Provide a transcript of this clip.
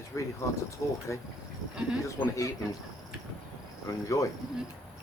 It's really hard to talk, eh? You just want to eat and enjoy.